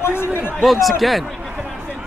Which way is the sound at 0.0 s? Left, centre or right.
Left.